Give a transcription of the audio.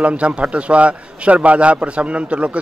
लं छं फट स्वाहा। सर्वबाधा प्रशमनं त्रिलोक।